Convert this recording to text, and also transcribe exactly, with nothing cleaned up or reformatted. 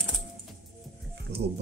Put a little